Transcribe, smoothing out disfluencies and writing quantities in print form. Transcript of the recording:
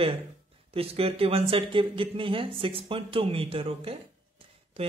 तो स्क्वायर की one side की कितनी है 6.2 मीटर। ओके, तो।